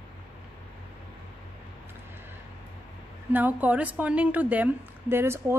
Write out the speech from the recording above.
Now corresponding to them, there is